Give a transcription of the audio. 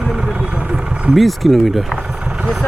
20 kilometre.